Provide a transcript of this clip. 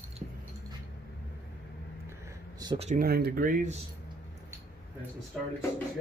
69 degrees. Hasn't started.